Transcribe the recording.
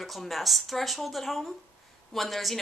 Mess threshold at home. When there's,